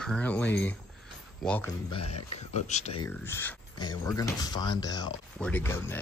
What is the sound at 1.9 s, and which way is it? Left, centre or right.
Speech, centre.